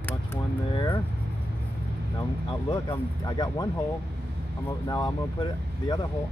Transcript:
Punch one there. Now look, I got one hole. Now I'm going to put the other hole.